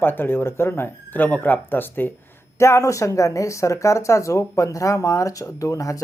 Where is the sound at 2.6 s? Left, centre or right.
Left.